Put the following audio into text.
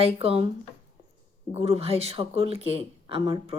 কম গুরু ভাই সকলকে আমার।